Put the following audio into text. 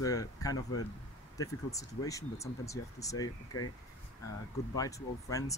A kind of a difficult situation, but sometimes you have to say, okay, goodbye to old friends.